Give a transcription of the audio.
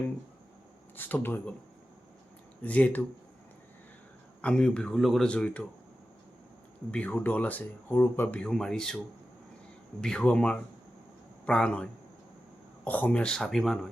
স্তব্ধ হৈ গ'ল। যিহেতু আমিও বিহুৰ লগতে জড়িত, বিহু দল আছে, সৰুৰ পৰা বিহু মাৰিছোঁ। বিহু আমাৰ প্ৰাণ হয়, অসমীয়াৰ স্বাভিমান হয়।